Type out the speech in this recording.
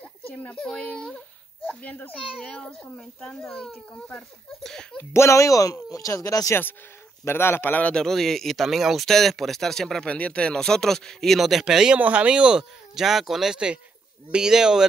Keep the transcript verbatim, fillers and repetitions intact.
Que me apoyen viendo sus videos, comentando y que compartan. Bueno, amigos, muchas gracias, ¿verdad? Las palabras de Rudy y también a ustedes por estar siempre al pendiente de nosotros. Y nos despedimos, amigos, ya con este video, ¿verdad?